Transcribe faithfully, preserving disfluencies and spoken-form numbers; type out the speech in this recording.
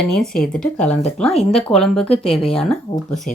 தண்ணியும் சேர்த்துட்டு கலந்துக்கலாம். இந்த குழம்புக்கு தேவையான உப்பு சேர்த்து.